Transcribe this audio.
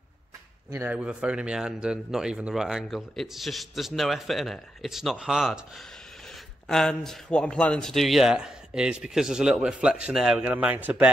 You know, with a phone in my hand and not even the right angle. It's just, there's no effort in it. It's not hard. And what I'm planning to do yet is, because there's a little bit of flex in there, we're going to mount a